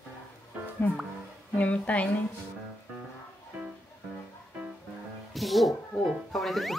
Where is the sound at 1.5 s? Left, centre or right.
Centre.